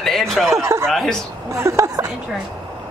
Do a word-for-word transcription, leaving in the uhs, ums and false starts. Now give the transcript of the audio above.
The intro out, right? What is the intro?